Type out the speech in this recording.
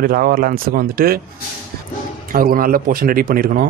ராகவா லாரன்ஸுக்கு வந்துட்டு அவருக்கு ஒரு நல்ல போர்ஷன் ரெடி பண்ணியிருக்கணும்.